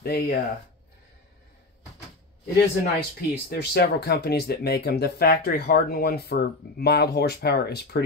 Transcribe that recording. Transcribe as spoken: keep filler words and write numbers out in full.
They, uh, it is a nice piece. There's several companies that make them. The factory hardened one for mild horsepower is pretty.